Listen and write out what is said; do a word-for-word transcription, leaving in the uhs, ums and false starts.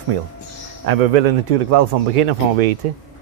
Meal. En we willen natuurlijk wel van begin af aan weten.